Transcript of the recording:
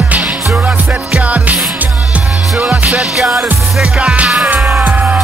Sur la 7 4, sur la 7 4, CK.